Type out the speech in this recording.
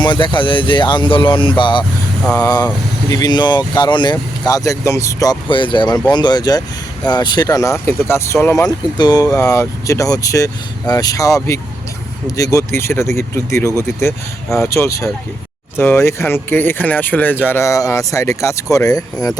সময় দেখা যায় যে আন্দোলন বা বিভিন্ন কারণে কাজ একদম স্টপ হয়ে যায়, মানে বন্ধ হয়ে যায়, সেটা না, কিন্তু কাজ চলমান, কিন্তু যেটা হচ্ছে স্বাভাবিক যে গতি সেটা থেকে একটু ধীর গতিতে চলছে আর কি। তো এখানে আসলে যারা সাইডে কাজ করে।